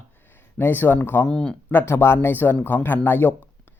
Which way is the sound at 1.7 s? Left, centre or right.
Left.